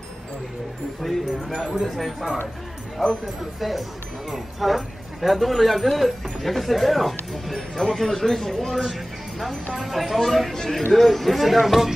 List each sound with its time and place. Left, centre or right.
1.0 s speech: centre
1.5 s speech: left
1.8 s speech: centre
3.0 s speech: centre
10.5 s speech: centre
10.9 s speech: centre